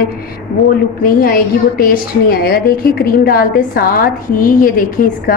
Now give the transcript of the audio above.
वो लुक नहीं आएगी, वो टेस्ट नहीं आएगा। देखिए क्रीम डालते साथ ही ये देखें इसका।